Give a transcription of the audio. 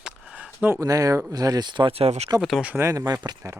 Ну, в неї взагалі ситуація важка, бо тому що в неї немає партнера.